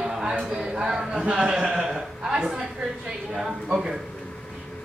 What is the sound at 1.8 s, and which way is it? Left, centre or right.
A woman's voice, centre.